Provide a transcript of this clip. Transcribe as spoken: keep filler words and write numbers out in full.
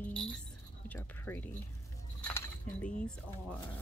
These, which are pretty. And these are